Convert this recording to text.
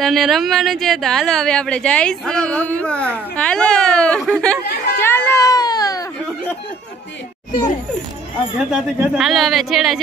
અને રમવાનું છે તો હાલો હવે આપણે જઈશું. હાલો ચાલો હાલો હવે છેડા.